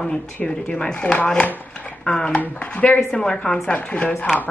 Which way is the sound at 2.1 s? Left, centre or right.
Centre.